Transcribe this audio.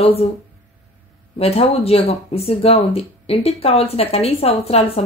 రోజు వెధవ ఉద్యోగం విసుగ్గా ఉంది. ఇంటికి కావాల్సిన కనీస అవసరాలు.